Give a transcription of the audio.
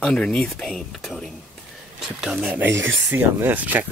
Underneath paint coating chipped on that. Now you can see on this, check